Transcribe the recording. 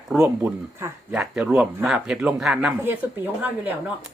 ร่วมบุญ ค่ะ อยากจะร่วมนะครับเพชรลงท่านน้ำ เฮ็ดสุปีของเฮาอยู่แล้วเนาะ